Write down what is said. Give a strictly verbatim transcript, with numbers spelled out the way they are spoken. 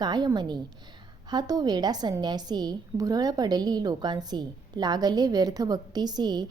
काय मनी. हा तो वेडा संन्यासी, भुरळ पडली लोकांसी, लागले व्यर्थ भक्तीसी.